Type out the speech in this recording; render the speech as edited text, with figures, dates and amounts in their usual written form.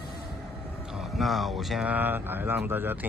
好，那我现在来让大家听。